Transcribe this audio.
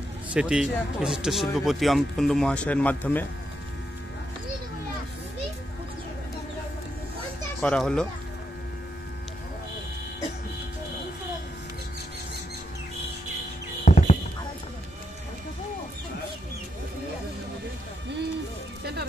সেটি বিশিষ্ট শিল্পপতি অমিত কুণ্ডু মহাশয়ের মাধ্যমে করা হলো।